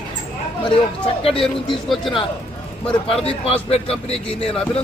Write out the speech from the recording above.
మరి ఒక చక్కటి ఎరువును తీసుకొచ్చిన మరి పరదీప్ ఫాస్ఫేట్ కంపెనీకి నేను అభినందన.